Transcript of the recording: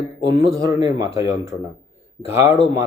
অন্য ধরনের মাথা যন্ত্রণা। ঘাড় ও।